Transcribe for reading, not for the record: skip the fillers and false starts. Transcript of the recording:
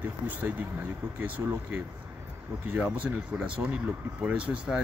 Justa y digna. Yo creo que eso es lo que llevamos en el corazón y por eso esta